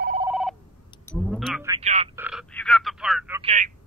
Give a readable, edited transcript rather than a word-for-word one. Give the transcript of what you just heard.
Oh, thank God. You got the part. Okay.